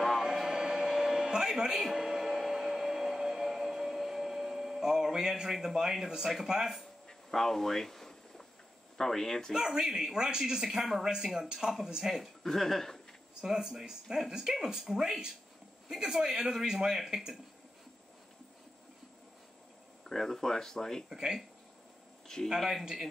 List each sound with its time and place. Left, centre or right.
0.0 s a sound: centre
6.4 s speech: centre
7.1 s a sound: centre
8.9 s speech: centre
9.5 s speech: centre
12.2 s speech: centre
13.4 s speech: centre
20.1 s speech: centre
21.1 s speech: centre
22.6 s speech: centre